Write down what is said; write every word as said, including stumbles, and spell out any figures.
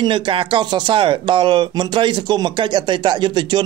នៅការកោតសរសើរដល់មន្ត្រីសង្គមកិច្ចអតីតយុទ្ធជន។